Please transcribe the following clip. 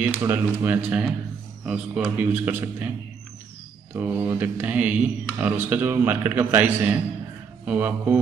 ये थोड़ा लुक में अच्छा है और उसको आप यूज कर सकते हैं। तो देखते हैं यही। और उसका जो मार्केट का प्राइस है वो आपको।